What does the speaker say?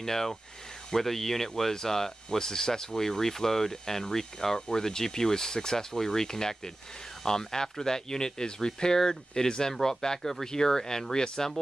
Know whether the unit was successfully reflowed and or the GPU was successfully reconnected. After that unit is repaired, it is then brought back over here and reassembled.